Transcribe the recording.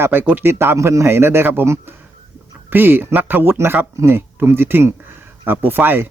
ไปกดติดตามเพิ่นให้นะเด้อครับผม พี่ณัฐวุฒินะครับนี่ผมจะทิ้งโปรไฟล์